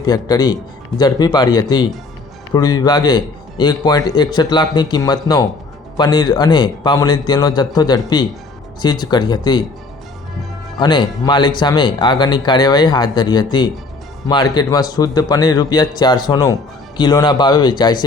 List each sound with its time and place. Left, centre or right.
0.0 s a man's voice: centre
10.8 s a man's voice: centre